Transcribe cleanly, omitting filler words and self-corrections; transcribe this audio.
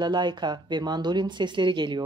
Balalayka ve mandolin sesleri geliyor.